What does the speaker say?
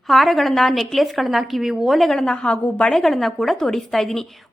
ಹಾರಗಳನ್ನು, ನೆಕ್ಲೆಸ್ಗಳನ್ನು, ಕಿವಿ ಓಲೆಗಳನ್ನು ಹಾಗೂ ಬಳೆಗಳನ್ನು ಕೂಡ ತೋರಿಸ್ತಾ ಇದ್ದೀನಿ.